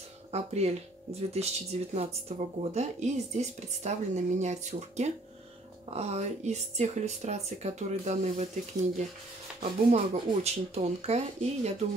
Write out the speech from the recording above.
Апрель 2019 года. И здесь представлены миниатюрки из тех иллюстраций, которые даны в этой книге. Бумага очень тонкая, и я думаю,